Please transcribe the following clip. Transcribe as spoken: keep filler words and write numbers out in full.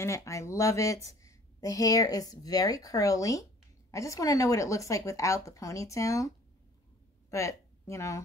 In it, I love it. The hair is very curly. I just want to know what it looks like without the ponytail. But, you know,